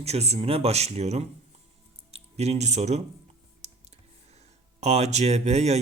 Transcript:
Çözümüne başlıyorum. Birinci soru. ACB.